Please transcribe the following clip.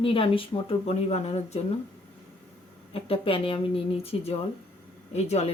নিরামিষ মটর পনির বানানোর জন্য একটা প্যানে আমি নিয়ে নিয়েছি জল। এই জলের